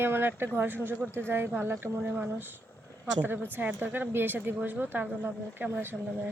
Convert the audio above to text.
এমন একটা ঘর সংসার করতে যাই, ভালো একটা মনের মানুষ, মাথার উপর ছায়ার দরকার, বিয়ে শাদী বসবো, তার জন্য আপনার ক্যামেরার সামনে আমি।